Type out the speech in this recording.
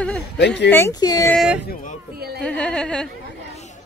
Thank you. Thank you. You're welcome. See you later.